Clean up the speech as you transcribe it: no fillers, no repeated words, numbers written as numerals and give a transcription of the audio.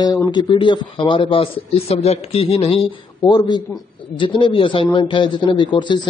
उनकी पीडीएफ हमारे पास इस सब्जेक्ट की ही नहीं और भी जितने भी असाइनमेंट हैं, जितने भी कोर्सेज।